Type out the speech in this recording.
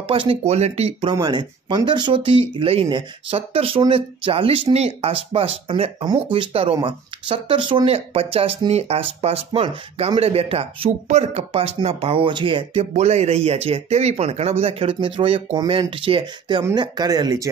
કપાસની ક્વોલિટી પ્રમાણે 1500થી લઈને 1740ની આસપાસ અને અમુક વિસ્તારોમાં 1750ની આસપાસ પણ ગામડે બેઠા સુપર કપાસના ભાવો છે તે બોલાઈ રહ્યા છે, તેવી પણ ઘણા બધા ખેડૂત મિત્રોએ કોમેન્ટ છે તે અમને કરેલી છે.